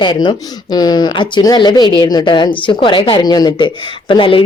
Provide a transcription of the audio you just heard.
ആയിരുന്നു. അച്ഛന് നല്ല പേടിയായിരുന്നു കേട്ടോ. അച്ഛൻ കുറെ കരഞ്ഞു വന്നിട്ട്. അപ്പൊ നല്ല